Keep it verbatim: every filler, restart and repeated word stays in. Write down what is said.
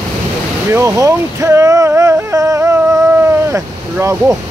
명태라고.